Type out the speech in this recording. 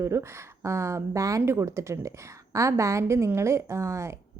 ഒരു ബാൻഡ് കൊടുത്തിട്ടുണ്ട്. ആ ബാൻഡ് നിങ്ങൾ